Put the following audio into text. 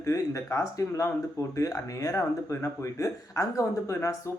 இந்த காஸ்டியூம்லாம் வந்து போட்டு நேராக வந்து பார்த்தீங்கன்னா போயிட்டு அங்கே வந்து பார்த்தீங்கன்னா.